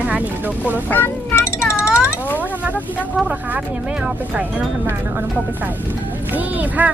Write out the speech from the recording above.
นะคะนี่โลโก้รถไฟเลย โอ้ธันวาก็กินน้ำโค้กเหรอคะเนี่ยแม่เอาไปใส่ให้น้องธันวาเนาะเอาน้ำโค้กไปใส่ นี่ผ้า